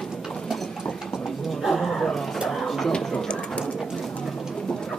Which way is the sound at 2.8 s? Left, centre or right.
Left.